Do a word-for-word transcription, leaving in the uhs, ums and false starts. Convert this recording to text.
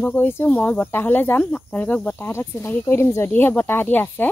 কৰিছোঁ। মই বৰ্তাঘৰলৈ যাম, আপোনালোকক বৰ্তাহঁতক চিনাকি কৰি দিম, যদিহে বৰ্তাহঁতি আছে।